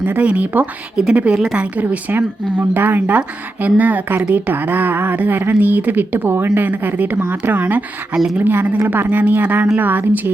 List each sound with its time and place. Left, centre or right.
0.0 s speech: right
8.1 s speech: centre
8.4 s speech: right